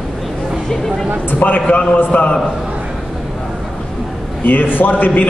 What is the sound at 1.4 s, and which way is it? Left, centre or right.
Speech, left.